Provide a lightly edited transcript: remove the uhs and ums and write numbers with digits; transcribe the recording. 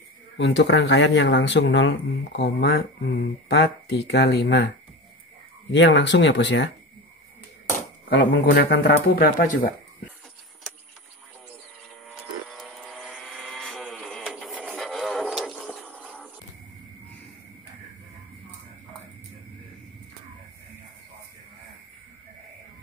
Untuk rangkaian yang langsung 0,435. Ini yang langsung ya bos ya. Kalau menggunakan trapo berapa coba?